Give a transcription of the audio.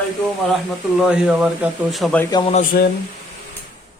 আলাইকুম রহমতুল্লাহি আবরকাত। সবাই কেমন আছেন?